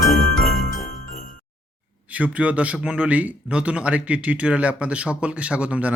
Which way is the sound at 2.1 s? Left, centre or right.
Right.